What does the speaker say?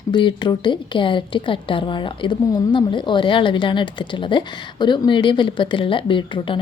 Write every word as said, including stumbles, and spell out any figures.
Beetroot, carrot, കറ്റാർവാഴ ഇത് മൂന്നും നമ്മൾ ഒരേ അളവിലാണ് എടുത്തിട്ടുള്ളത്. ഒരു മീഡിയം വലിപ്പത്തിലുള്ള ബീട്രൂട്ടാണ്.